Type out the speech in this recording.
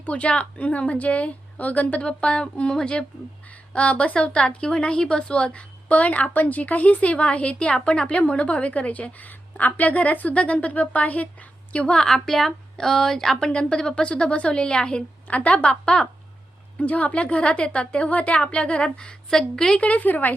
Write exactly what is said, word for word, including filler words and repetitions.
पूजा म्हणजे गणपती बाप्पा म्हणजे बसवतात किंवा नाही बसवत, पण आपण जी काही सेवा आहे ती आपण आपल्या मनोभावे करायची आहे. आपल्या घरातसुद्धा गणपती बाप्पा आहेत किंवा आपल्या आपण गणपती बाप्पासुद्धा बसवलेले आहेत. आता बाप्पा जेव्हा आपल्या घरात येतात तेव्हा ते आपल्या घरात सगळीकडे फिरवायचे.